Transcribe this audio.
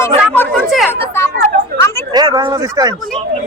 Support করছে। Bangladesh Times.